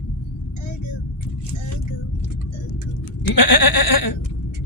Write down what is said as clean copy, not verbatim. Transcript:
A goat, a goat, a goat.